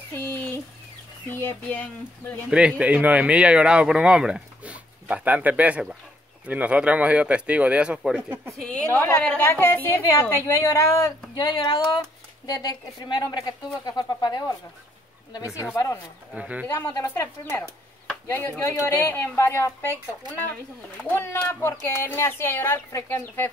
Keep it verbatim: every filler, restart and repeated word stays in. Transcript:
Sí, sí es bien, bien triste. Y Noemí ha llorado por un hombre bastantes veces, va. Y nosotros hemos sido testigos de eso porque... Sí, no, la verdad que sí, fíjate, yo he llorado, yo he llorado desde el primer hombre que tuve, que fue el papá de Olga, de mis uh-huh. hijos varones, uh-huh. digamos de los tres primeros. Yo, yo, yo lloré en varios aspectos. Una, una porque él me hacía llorar.